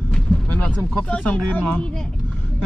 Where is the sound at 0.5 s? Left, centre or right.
Left.